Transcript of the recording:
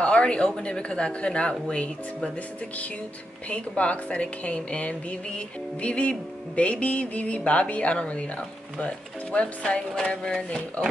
I already opened it because I could not wait, but this is a cute pink box that it came in. Vivibabi, Vivibabi, I don't really know, but website, whatever, and then you